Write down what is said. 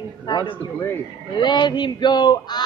Wants to play. Let him go.